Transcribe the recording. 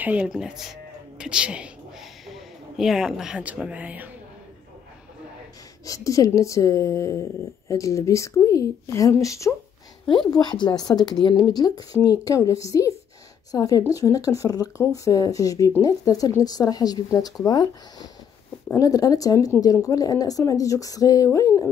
حيا البنات كتشهي. يا الله هانتوما معايا. شديت البنات هاد البسكوي هرمشتو غير بواحد العصا داك ديال المدلك في ميكا ولا في زيف صافي البنات. وهنا كنفرقوا في جبيبنات. درت البنات الصراحة جبيبنات كبار، أنا تعمدت نديرهم كبار لأن أصلا ما عنديش دوك الصغيورين.